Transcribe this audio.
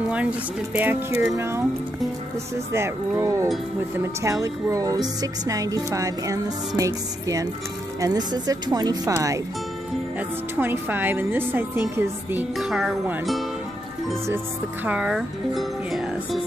One just back here now. This is that robe with the metallic rose, $6.95, and the snake skin. And this is a 25. That's 25, and this I think is the car one. Is this the car? Yeah, this is